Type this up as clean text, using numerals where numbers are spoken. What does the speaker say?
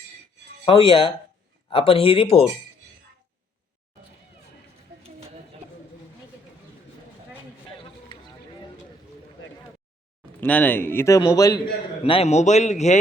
पाहूया आपण ही रिपोर्ट. नाही नाही, इथं मोबाईल नाही, मोबाईल घ्याय.